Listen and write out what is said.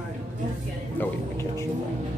Oh wait, I can't show that.